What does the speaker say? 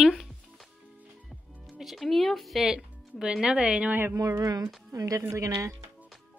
Which, I mean, it'll fit, but now that I know I have more room, I'm definitely gonna